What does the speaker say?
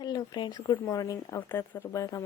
Hello friends, good morning. Avatar तर बघा.